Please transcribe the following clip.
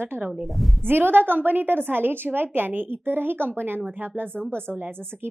ठरवलेलं. झिरोधा कंपनी तर झाली, शिवाय त्याने इतरही कंपन्यांमध्ये आपला जम बसवलाय, जसं की